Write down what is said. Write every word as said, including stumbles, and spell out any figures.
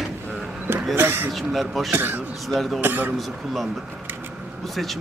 Yerel seçimler başladı. Bizler de oylarımızı kullandık. Bu seçim